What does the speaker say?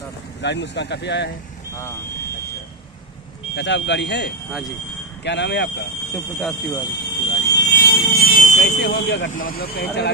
गाड़ी नुकसान काफी आया है। हाँ। अच्छा, कैसा आप गाड़ी है? हाँ जी। क्या नाम है आपका? शिव प्रकाश तिवारी। तिवारी। तो कैसे हो गया घटना, मतलब कहीं चला?